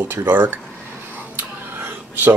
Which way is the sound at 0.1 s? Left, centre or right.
Right.